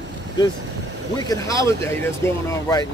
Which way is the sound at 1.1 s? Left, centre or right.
Centre.